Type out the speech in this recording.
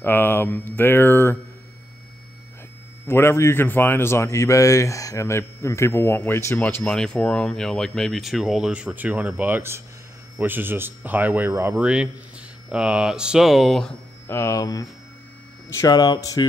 They're whatever you can find is on eBay, and people want way too much money for them. You know, like maybe two holders for 200 bucks, which is just highway robbery. Shout out to